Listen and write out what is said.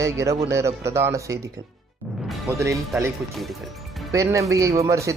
இரவு நேர பிரதான செய்திகள். முதலில் தலைப்புச் செய்திகள். பெண் எம்பியை விமர்சித்த.